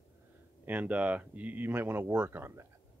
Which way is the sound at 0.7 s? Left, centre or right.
Centre.